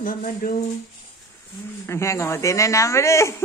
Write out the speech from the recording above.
Mira cómo tienen hambre.